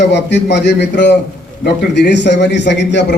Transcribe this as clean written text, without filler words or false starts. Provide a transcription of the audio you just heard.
बाबतीत माझे मित्र डॉक्टर दिनेश साहेबांनी सांगितल्याप्रमाणे.